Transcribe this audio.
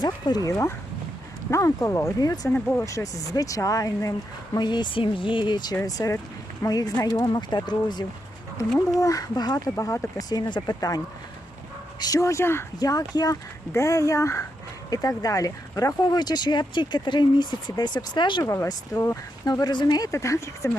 Захворіла на онкологію, це не було щось звичайним в моїй сім'ї чи серед моїх знайомих та друзів. Тому було багато-багато постійно запитань. Що я, як я, де я і так далі. Враховуючи, що я тільки 3 місяці десь обстежувалась, то, ну, ви розумієте, так, як це.